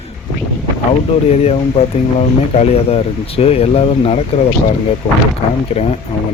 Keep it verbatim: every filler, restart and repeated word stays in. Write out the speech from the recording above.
Outdoor ஏரியாவும் பார்த்தீங்களாலுமே காலியாக தான் இருந்துச்சு. எல்லாரும் நடக்கிறத பாருங்கள், இப்போ உங்களுக்கு காமிக்கிறேன் அவங்க.